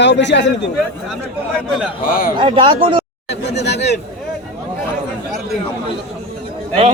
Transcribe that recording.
বেশি আছে নাকি? ডাকুন।